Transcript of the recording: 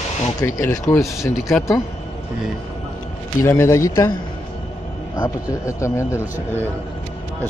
Ok, el escudo de su sindicato. Sí. ¿Y la medallita? Ah, pues es también del